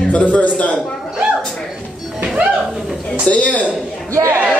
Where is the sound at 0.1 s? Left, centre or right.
Left.